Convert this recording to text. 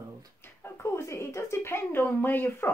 Of course, it does depend on where you're from.